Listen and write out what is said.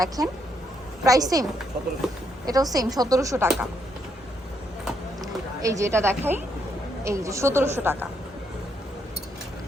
দেখেন, price same, এটাও same 1700 টাকা। এই যে এটা দেখাই, এই যে 1700 টাকা।